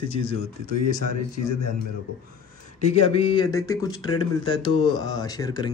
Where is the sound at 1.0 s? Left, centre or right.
Left.